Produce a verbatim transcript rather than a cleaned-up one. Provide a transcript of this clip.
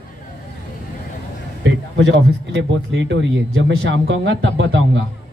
बेटा, मुझे ऑफिस के लिए बहुत लेट हो रही है, जब मैं शाम को आऊंगा तब बताऊंगा।